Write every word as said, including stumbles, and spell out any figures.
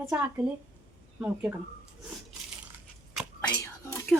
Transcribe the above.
ചാക്കിൽ നോക്കി വെക്കണം. അയ്യോ, നോക്കി.